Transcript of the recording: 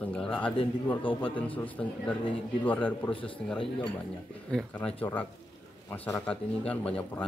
Tenggara, ada yang di luar Kabupaten Sulawesi Tenggara, di luar dari Provinsi Sulawesi Tenggara juga banyak. Karena corak masyarakat ini kan banyak.